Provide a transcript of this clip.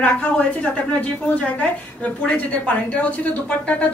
রাখা হয়েছে যাতে আপনারা যে কোনো জায়গায় পরে যেতে পারেন। এটা হচ্ছে যে দোপাট্টাটা।